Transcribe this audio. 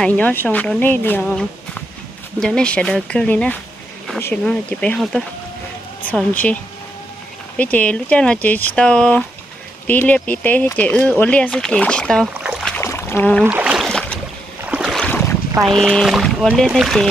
Hãy nhớ xong đó này liền giờ này sẽ được cái này nè, cái nó chỉ bé họ tôi chọn chi bây giờ lúc cha nó chỉ tao bị liệt bị té hay chỉ ư ổ liệt sẽ chỉ tao phải ổ liệt hay chỉ.